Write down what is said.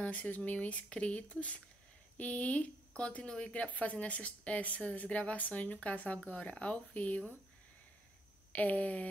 Alcance os 1000 inscritos e continue fazendo essas gravações, no caso agora ao vivo.